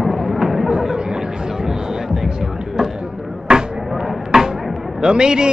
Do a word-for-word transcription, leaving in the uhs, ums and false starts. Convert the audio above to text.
Yeah, we gotta keep talking. I think so too. The meeting.